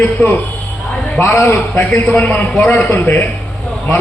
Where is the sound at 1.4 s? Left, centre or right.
Left.